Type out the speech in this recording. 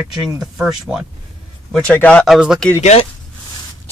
The first one, which I was lucky to get.